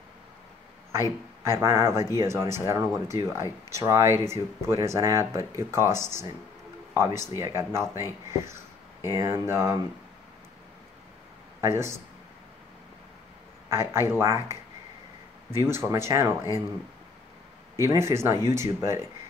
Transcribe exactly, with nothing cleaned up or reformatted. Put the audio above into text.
I, I ran out of ideas, honestly. I don't know what to do. I tried to put it as an ad, but it costs, and obviously I got nothing. And um, I just, I, I lack views for my channel, and even if it's not YouTube, but